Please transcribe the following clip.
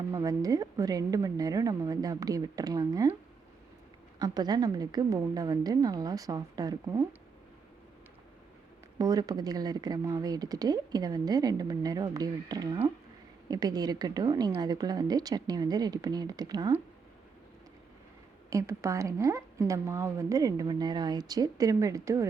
நம்ம வந்து ஒரு 2 மணி நேரம் நம்ம வந்து அப்படியே விட்டுறலாங்க. அப்போ தான் நம்மளுக்கு போண்டா வந்து நல்லா சாஃப்டாக இருக்கும். ஓர பகுதிகளில் இருக்கிற மாவை எடுத்துகிட்டு இதை வந்து 2 மணி நேரம் அப்படியே விட்டுறலாம். இப்போ இது இருக்கட்டும். நீங்கள் அதுக்குள்ளே வந்து சட்னி வந்து ரெடி பண்ணி எடுத்துக்கலாம். இப்போ பாருங்கள், இந்த மாவு வந்து 2 மணி நேரம் ஆயிடுச்சு. திரும்ப எடுத்து ஒரு